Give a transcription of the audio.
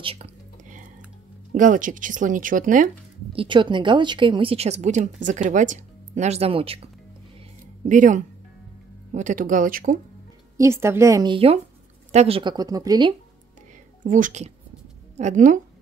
Галочек число нечетное, и четной галочкой мы сейчас будем закрывать наш замочек. Берем вот эту галочку и вставляем ее так же, как вот мы плели, в ушки. Одну.